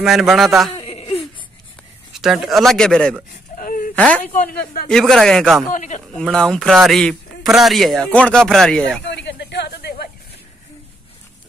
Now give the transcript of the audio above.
मैंने बना था स्टंट अलग है मेरा हैं इब करा गए काम बनाऊं फरारी, फरारी है यार, कौन का फरारी है यार?